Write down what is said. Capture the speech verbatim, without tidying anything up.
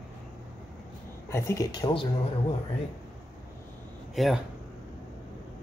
I think it kills her no matter what, right? Yeah.